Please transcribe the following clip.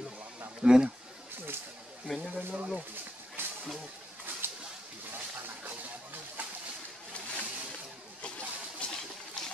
លឿន។ មែនទេនោះ។